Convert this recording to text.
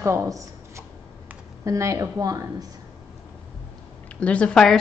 The Knight of Wands. There's a fire